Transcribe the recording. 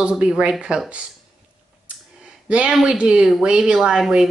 Those will be red coats. Then we do wavy line, wavy